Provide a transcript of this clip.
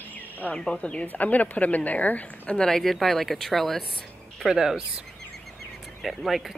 Both of these. I'm gonna put them in there. And then I did buy like a trellis for those, like